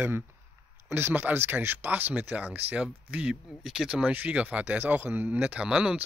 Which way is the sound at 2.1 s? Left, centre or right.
Right.